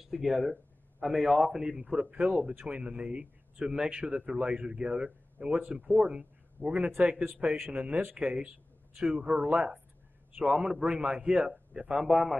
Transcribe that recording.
Together. I may often even put a pillow between the knee to make sure that their legs are together. And what's important, we're going to take this patient in this case to her left. So I'm going to bring my hip, if I'm by